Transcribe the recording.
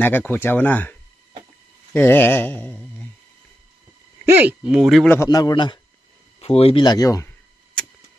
Enaka khojabo na. Hey, muri bola bhabna kurna. Bhoi bi lage o.